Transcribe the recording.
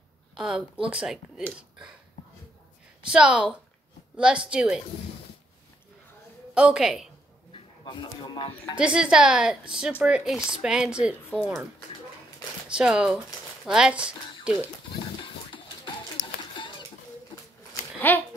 Looks like this. So, let's do it. Okay. I'm not your mum. This is the super expanded form. So, let's do it. Hey.